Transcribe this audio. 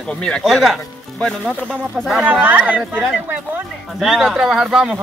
Mira, Olga, bueno, nosotros vamos a pasar a retirar. Sí, a trabajar vamos.